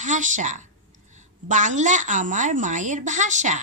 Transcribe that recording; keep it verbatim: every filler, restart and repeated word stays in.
ভাষা। বাংলা আমার মায়ের ভাষা।